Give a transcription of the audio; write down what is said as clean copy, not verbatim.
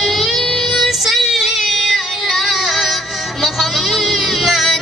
Salli ala Muhammad.